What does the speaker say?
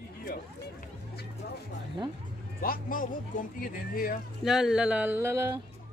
Hier. Sag mal, wo kommt ihr denn her? La la la la la.